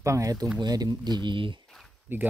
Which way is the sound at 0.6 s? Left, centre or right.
Right.